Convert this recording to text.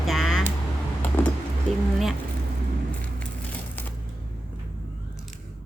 จ๋า ตีมุมเนี้ย